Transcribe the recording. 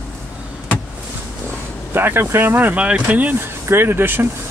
Backup camera, in my opinion, great addition.